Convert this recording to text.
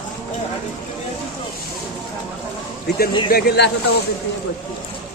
ভিতর মুখ দেখে আসো তো।